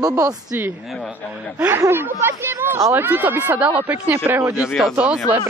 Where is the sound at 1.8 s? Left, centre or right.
Right.